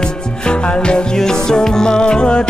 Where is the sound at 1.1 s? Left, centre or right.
Centre.